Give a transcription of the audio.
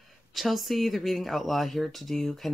Chelsea, the Reading Outlaw, here to do kind